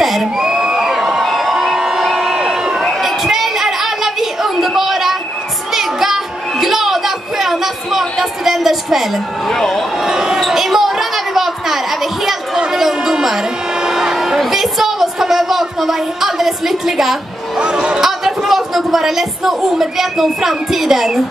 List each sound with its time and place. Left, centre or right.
0.0 s crowd: centre
3.0 s a sound: centre
9.5 s speech: centre
10.0 s basketball bounce: centre
10.4 s a sound: centre
14.5 s a woman's voice: centre
17.6 s speech: centre
18.0 s a man's voice: centre